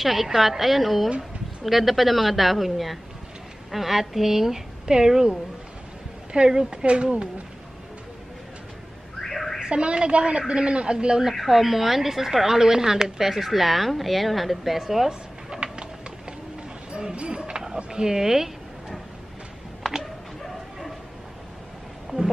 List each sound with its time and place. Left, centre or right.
0.0 s speech: centre
4.9 s a woman's voice: right
6.5 s a woman's voice: right
9.2 s a sound: centre
9.6 s a woman's voice: right
11.3 s speech: centre; by 13.1 s right
13.2 s speech: centre
15.6 s bird: right
16.9 s a woman's voice: right; by 18.9 s centre